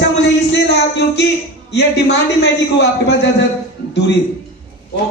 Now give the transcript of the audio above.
मुझे इसलिए लगा क्योंकि ये डिमांड ही मैजिक हुआ आपके पास ज्यादा दूरी।